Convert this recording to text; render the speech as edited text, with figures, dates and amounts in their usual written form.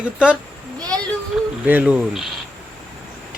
Uttar? Balloon. Balloon.